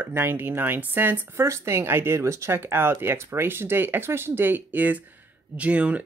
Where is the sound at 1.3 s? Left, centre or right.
Right.